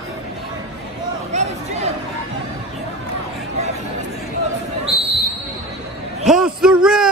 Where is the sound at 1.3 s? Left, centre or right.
Right.